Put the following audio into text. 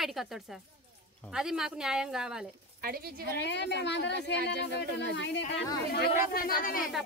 బయటికి వస్తాడు సార్. అది మాకు న్యాయం కావాలి.